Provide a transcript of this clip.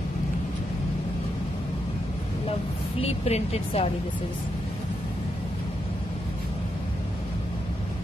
Lovely printed saree this is.